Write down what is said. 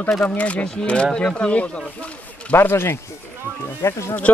Tutaj do mnie, dzięki, dzięki. Bardzo dzięki. Jak to się nazywa?